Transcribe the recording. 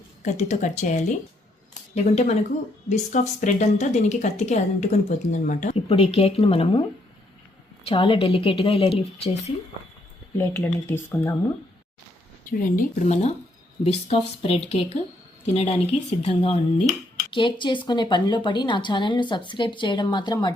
కత్తితో కట్ చేయాలి, లేకుంటే మనకు బిస్కాఫ్ స్ప్రెడ్ అంతా దీనికి కత్తికి అంటుకొని పోతుంది అనమాట. ఇప్పుడు ఈ కేక్ను మనము చాలా డెలికేట్గా ఇలా లిఫ్ట్ చేసి ప్లేట్లోకి తీసుకుందాము. చూడండి, ఇప్పుడు మన Biscoff spread cake తినడానికి సిద్ధంగా ఉంది. కేక్ చేసుకునే పనిలో పడి నా ఛానల్ను సబ్స్క్రైబ్ చేయడం మాత్రం.